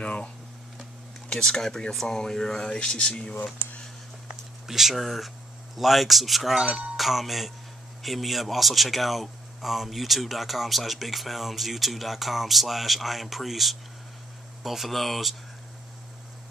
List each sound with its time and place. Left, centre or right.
0.0 s a sound: centre
1.3 s speech: centre
4.6 s speech: centre